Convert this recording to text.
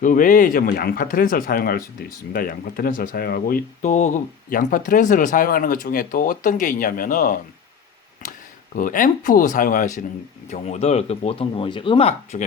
그 외에 이제 뭐 양파 트랜스를 사용할 수도 있습니다. 양파 트랜스를 사용하고 또 양파 트랜스를 사용하는 것 중에 또 어떤 게 있냐면은 그 앰프 사용하시는 경우들, 그 보통 뭐 이제 음악 쪽에.